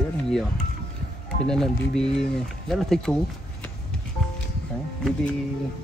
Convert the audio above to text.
Rất là nhiều, cho nên là BB rất là thích thú. Đấy, BB.